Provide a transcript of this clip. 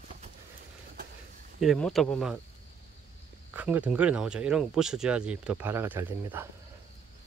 이래 먹다 보면 큰 거 덩어리 나오죠. 이런 거 부숴줘야지 또 발화가 잘 됩니다.